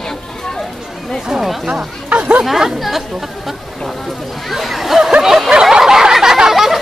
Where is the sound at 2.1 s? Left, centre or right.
Right.